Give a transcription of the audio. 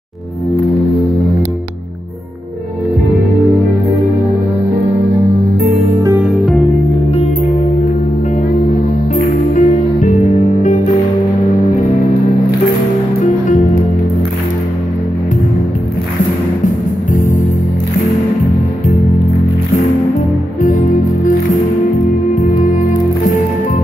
(no speech)